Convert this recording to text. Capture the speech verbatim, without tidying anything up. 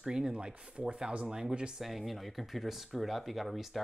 Screen in like four thousand languages saying, you know, your computer's screwed up, you gotta restart.